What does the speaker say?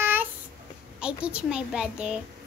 I teach my brother.